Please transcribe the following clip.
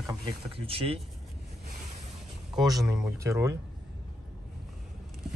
Комплекта ключей, кожаный мультируль.